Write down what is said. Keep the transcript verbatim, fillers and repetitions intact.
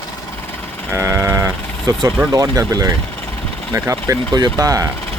สดสดๆร้อนๆกันไปเลย นะครับ เป็นโตโยต้า